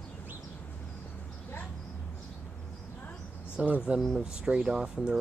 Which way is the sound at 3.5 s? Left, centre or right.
Right.